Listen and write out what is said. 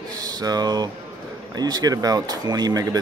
So I usually get about 20 megabits.